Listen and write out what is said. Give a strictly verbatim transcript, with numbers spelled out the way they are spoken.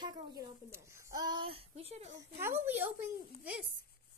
Pack are we gonna open next? Uh, We should open. How about we open this?